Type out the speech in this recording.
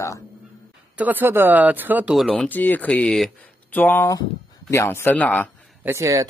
这个车的车斗容积可以装2升的啊，而且。